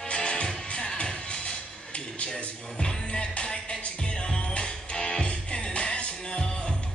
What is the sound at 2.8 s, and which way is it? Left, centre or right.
Music, left.